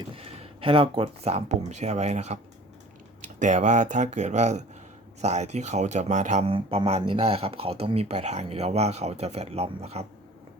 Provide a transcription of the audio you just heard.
ให้เรากด 3 ปุ่มแช่ไว้นะครับ แต่ว่าถ้าเกิดว่า สายที่เขาจะมาทำประมาณนี้ได้ครับ เขาต้องมีปลายทางอยู่แล้วว่าเขาจะ flash ROM นะครับ